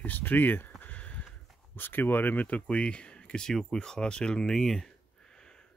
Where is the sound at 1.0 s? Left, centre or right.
Left.